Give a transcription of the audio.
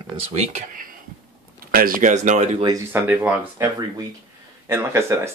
This week. As you guys know, I do Lazy Sunday vlogs every week. And like I said, I